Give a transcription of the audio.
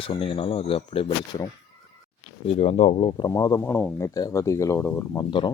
சொன்னீங்கனாலும் அது அப்படியே பலிச்சிரும். இது வந்து அவ்வளோ பிரமாதமான ஒன்று, தேவதைகளோட ஒரு மந்திரம்.